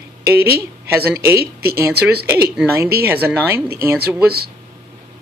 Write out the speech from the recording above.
80 has an 8, the answer is 8. 90 has a 9, the answer was